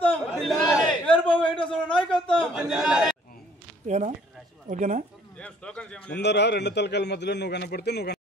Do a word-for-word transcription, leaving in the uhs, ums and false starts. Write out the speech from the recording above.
పేరుబాబు వెంకటేశ్వర నాయకత్వం. ఏనా ఓకేనా? ముందర రెండు తలకాయల మధ్యలో నువ్వు కనపడితే నువ్వు.